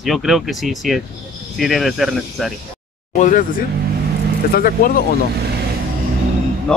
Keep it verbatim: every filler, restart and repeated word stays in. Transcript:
Yo creo que sí, sí, sí debe ser necesario. ¿Podrías decir? ¿Estás de acuerdo o no?